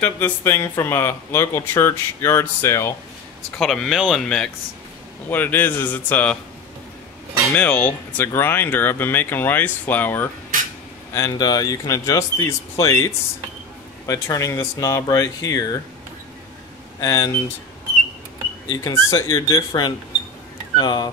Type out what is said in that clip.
Picked up this thing from a local church yard sale. It's called a Milanmix. What it is is it's a mill, it's a grinder. I've been making rice flour, and you can adjust these plates by turning this knob right here, and you can set your different